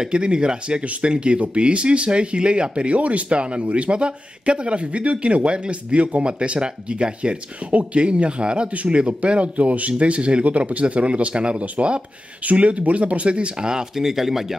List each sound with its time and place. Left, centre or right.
0.0 s speech: right
13.9 s speech: centre